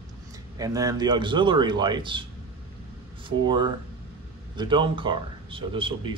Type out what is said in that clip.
And then the auxiliary lights for the dome car. So this will be